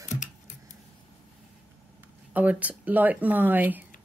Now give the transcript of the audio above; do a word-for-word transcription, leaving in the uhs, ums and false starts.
I would like my